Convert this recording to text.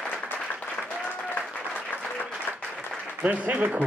Merci beaucoup.